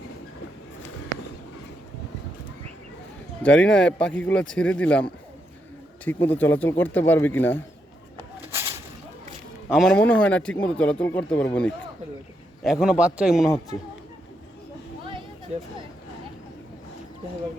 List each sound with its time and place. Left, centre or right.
3.4 s speech: centre
6.1 s speech: centre
9.6 s speech: centre
15.5 s speech: right